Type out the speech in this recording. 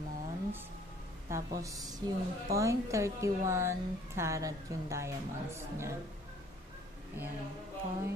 Diamonds. Tapos, yung 0.31 carat yung diamonds niya. Ayan.